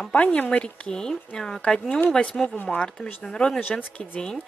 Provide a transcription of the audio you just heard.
Компания Mary Kay ко дню 8 марта, Международный женский день,